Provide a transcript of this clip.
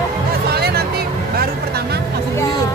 Soalnya nanti baru pertama langsung guyur.